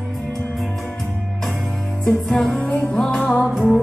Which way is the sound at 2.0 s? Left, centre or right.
Centre.